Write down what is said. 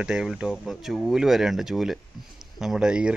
Table top, ചൂല് വരെയുണ്ട്. ചൂല് നമ്മുടെ.